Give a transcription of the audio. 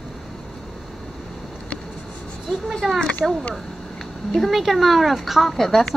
You can make them out of silver. You can make them out of copper. Okay, that's